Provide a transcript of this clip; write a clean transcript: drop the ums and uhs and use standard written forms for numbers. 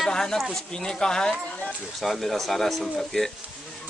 है ना कुछ पीने का है। नुकसान मेरा सारा संपत्ति।